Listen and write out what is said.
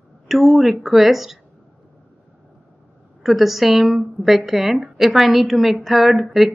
two requests to the same backend. If I need to make third